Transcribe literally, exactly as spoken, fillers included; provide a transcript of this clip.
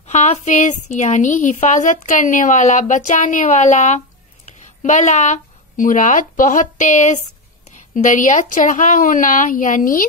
हाफिज यानी हिफाजत करने वाला, बचाने वाला। बला मुराद बहुत तेज। दरिया चढ़ा होना यानी।